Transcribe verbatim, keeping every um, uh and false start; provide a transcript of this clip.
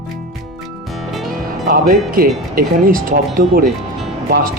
আবেগকে এখানেই স্তব্ধ করে বাস্তব।